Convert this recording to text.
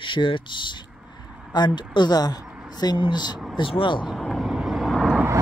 Shirts and other things as well.